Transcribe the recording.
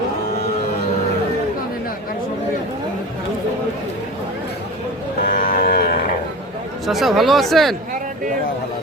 চাচা ভালো আছেন?